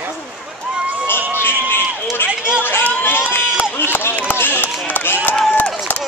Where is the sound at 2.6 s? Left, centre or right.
Left.